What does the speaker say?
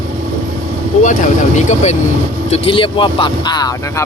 เพราะว่าแถวๆนี้ก็เป็นจุดที่เรียกว่าปากอ่าวนะครับ